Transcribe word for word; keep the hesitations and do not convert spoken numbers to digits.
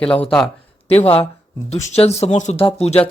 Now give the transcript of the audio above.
केला होता, तेव्हा दुष्यंत समोर सुद्धा पूजा.